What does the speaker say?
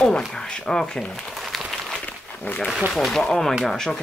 Oh my gosh, okay. We got a couple of, oh my gosh, okay.